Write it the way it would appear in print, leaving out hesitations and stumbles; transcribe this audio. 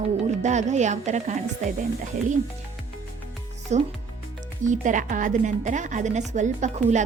ಹುರಿದಾಗ ಯಾವ ಥರ ಕಾಣಿಸ್ತಾ ಇದೆ ಅಂತ ಹೇಳಿ. ಸೊ ಈ ಥರ ಆದ ನಂತರ ಅದನ್ನು ಸ್ವಲ್ಪ ಕೂಲಾಗಿ.